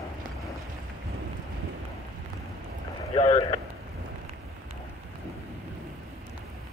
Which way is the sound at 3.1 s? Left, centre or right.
Centre.